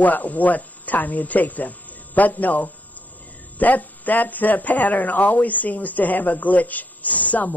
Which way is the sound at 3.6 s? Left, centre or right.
Left.